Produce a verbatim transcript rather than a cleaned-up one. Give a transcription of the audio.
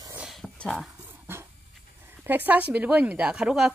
자, 백사십일 번입니다. 가로가.